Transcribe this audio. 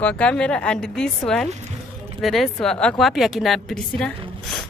Kwa kamera and this one, the rest wako wapi akina Priscilla?